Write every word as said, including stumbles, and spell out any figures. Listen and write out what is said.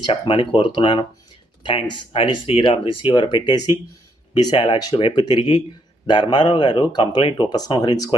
చెప్పమని కోరుతున్నాను. Thanks అని శ్రీరామ్ రిసీవర్ పెట్టేసి విశాలాక్షి వైపు తిరిగి, ధర్మారావు గారు కంప్లైంట్ ఉపసంహరించుకో.